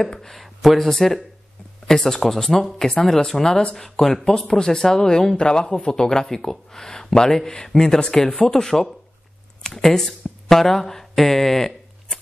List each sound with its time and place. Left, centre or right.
0.0 s speech: centre
0.4 s a sound: centre
0.7 s speech: centre; by 5.9 s left
5.9 s speech: centre